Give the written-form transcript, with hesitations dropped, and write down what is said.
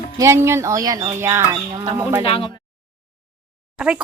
Yan yun, oh, yan, oh, yan. Yung mga balon. Aray.